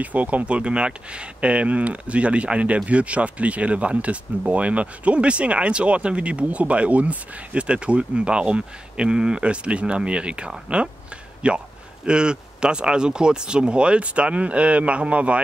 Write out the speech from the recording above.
Vorkommt, wohlgemerkt, sicherlich eine der wirtschaftlich relevantesten Bäume. So ein bisschen einzuordnen wie die Buche bei uns ist der Tulpenbaum im östlichen Amerika. Ne? Ja, das also kurz zum Holz. Dann machen wir weiter.